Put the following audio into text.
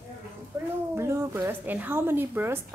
Blue. Blue birds. And how many birds?